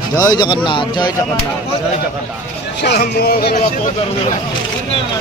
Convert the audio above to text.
Jay Jagannath, Jay Jagannath, Jay Jagannath.